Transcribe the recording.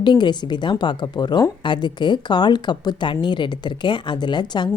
Pudding recipe தான் பார்க்க போகிறோம். அதுக்கு 1/4 கப்பு தண்ணீர் எடுத்திருக்கேன். அதில்.